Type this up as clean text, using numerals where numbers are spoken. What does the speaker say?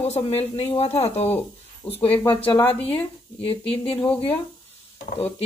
वो सब मेल्ट नहीं हुआ था, तो उसको एक बार चला दिए। ये 3 दिन हो गया, तो।